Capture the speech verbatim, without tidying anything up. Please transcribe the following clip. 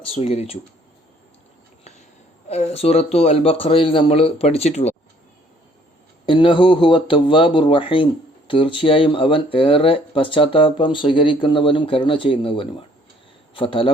സ്വീകരിച്ചു. സൂറത്തു അൽ ബഖറയിൽ നമ്മൾ പഠിച്ചിട്ടുള്ളത്. ഇന്നഹു ഹുവ തവ്വാബുർ റഹീം, തീർച്ചയായും അവൻ ഏറെ പശ്ചാത്താപം സ്വീകരിക്കുന്നവനും കരുണ ചെയ്യുന്നവനുമാണ്. ഫതല.